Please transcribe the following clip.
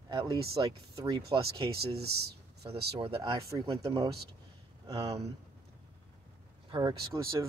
At least like 3+ cases for the store that I frequent the most per exclusive.